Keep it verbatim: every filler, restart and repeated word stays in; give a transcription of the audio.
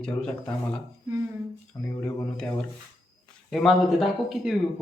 विचारू शकता आम्हाला, हम्म. आम्ही व्हिडिओ बनवू त्यावर. हे माझं ते दाखव किती.